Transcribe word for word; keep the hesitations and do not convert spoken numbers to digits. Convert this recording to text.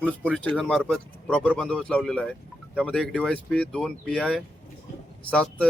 Akluj police स्टेशनमार्फत proper बंदोबस्त लावलेला आहे. त्यामध्ये एक D Y S P, दोन पी I, सात.